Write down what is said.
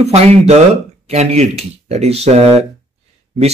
Find the candidate key, that is.